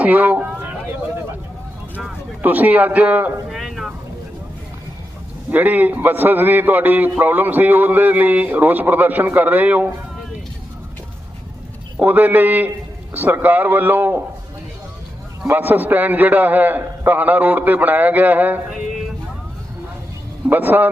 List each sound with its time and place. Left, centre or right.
0.0 s a man's voice: right
2.4 s a man's voice: right
3.5 s vehicle: centre
5.5 s a man's voice: right
11.9 s a man's voice: right
15.4 s a man's voice: right
20.5 s a man's voice: right